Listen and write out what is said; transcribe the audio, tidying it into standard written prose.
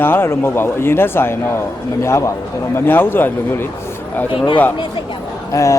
များတာတော့မဟုတ်ပါဘူး။အရင်ထက်စာရင်တော့မများပါဘူး။ကျွန်တော်မများဘူးဆိုတာဒီလိုမျိုးလေ။အဲကျွန်တော်တို့က အဲ